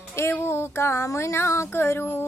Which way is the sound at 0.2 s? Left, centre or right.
Left.